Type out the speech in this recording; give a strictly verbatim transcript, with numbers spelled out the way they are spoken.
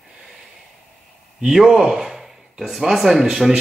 Jo, das war's eigentlich schon. Ich